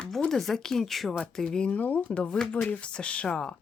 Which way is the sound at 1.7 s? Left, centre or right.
Left.